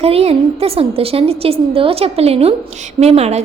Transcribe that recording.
అది ఎంత సంతోషాన్ని ఇచ్చేసిందో చెప్పలేను. మేము.